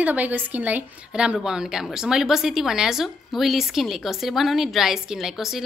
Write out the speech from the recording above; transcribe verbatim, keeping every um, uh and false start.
तपाईँको स्किनलाई राम्रो बनाउने काम गर्छ। मैले बस यति भनेको छु, ओइली स्किनले कसरी बनाउने, ड्राई स्किनलाई कसरी।